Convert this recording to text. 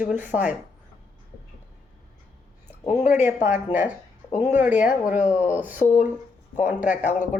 555. உங்களுடைய பார்ட்னர் உங்களுடைய ஒரு சோல் கான்ட்ராக்ட் அவங்க கூட.